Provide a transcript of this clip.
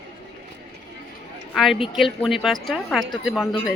আর বিকেল 4:45, 5টাতে বন্ধ হয়ে।